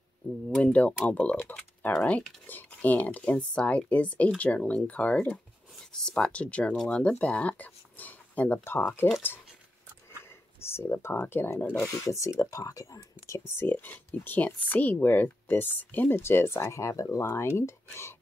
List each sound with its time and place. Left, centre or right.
0.6 s speech: centre
10.6 s speech: left
12.0 s speech: left
13.5 s speech: left